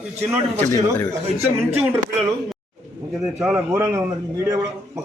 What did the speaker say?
చిన్నోటి first ఇద్దరు మంచిగా ఉంటారు పిల్లలు. ఇది చాలా ఘోరంగా ఉన్నది. మీడియా కూడా.